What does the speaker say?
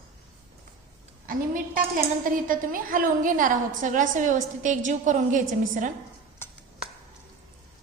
आणि मीठ टाकल्यानंतर इथं तुम्ही हलवून घेणार आहोत. सगळं असं व्यवस्थित एकजीव करून घ्यायचं मिश्रण.